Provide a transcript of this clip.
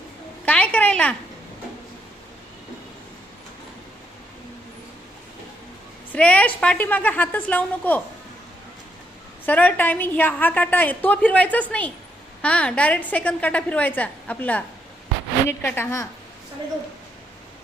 काय करायला? श्रेयश, पाठीमागं हातच लावू नको. सरळ टायमिंग. ह्या हा काटा आहे तो फिरवायचाच नाही. हां, डायरेक्ट सेकंद काटा फिरवायचा आपला, मिनिट काटा. हां. 2:30.